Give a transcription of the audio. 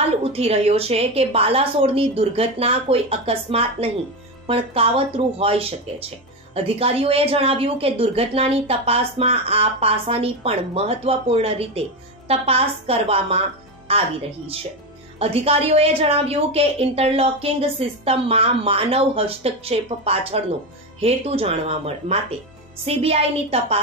ઉઠી રહ્યો છે કે બાલાસોરની દુર્ઘટના કોઈ અકસ્માત નહીં પણ કાવતરું હોઈ શકે છે. અધિકારીઓએ જણાવ્યું કે દુર્ઘટનાની તપાસમાં આ પાસાની પણ મહત્વપૂર્ણ રીતે તપાસ કરવામાં આવી રહી છે. અધિકારીઓએ જણાવ્યું કે ઇન્ટરલોકિંગ સિસ્ટમમાં માનવ હસ્તક્ષેપ પાછળનો હેતુ જાણવા માટે સીબીઆઈની તપાસ.